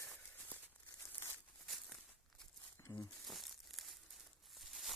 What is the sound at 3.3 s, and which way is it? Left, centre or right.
Crumpling, centre.